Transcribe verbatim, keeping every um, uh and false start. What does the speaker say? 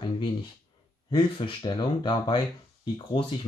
Ein wenig Hilfestellung dabei, wie groß ich